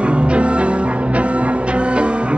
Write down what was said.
(no speech)